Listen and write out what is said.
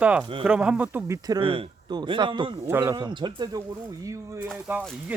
네. 그러면 한번 또 밑에를 네. 또 싹 또 왜냐하면 잘라서. 올해는 절대적으로 이후에가 이게.